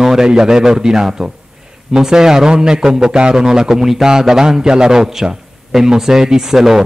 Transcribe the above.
Gli aveva ordinato. Mosè e Aronne convocarono la comunità davanti alla roccia e Mosè disse loro: